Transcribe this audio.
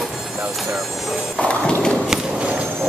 That was terrible.